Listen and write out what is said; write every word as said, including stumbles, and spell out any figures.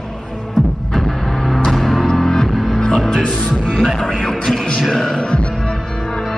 On this merry occasion.